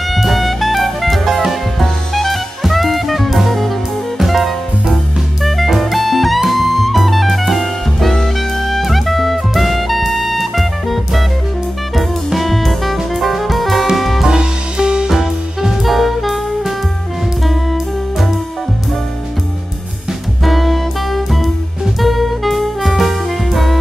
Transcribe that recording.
(no speech)